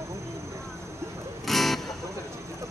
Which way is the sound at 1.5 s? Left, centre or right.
Centre.